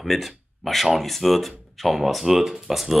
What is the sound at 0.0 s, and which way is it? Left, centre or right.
Speech, centre.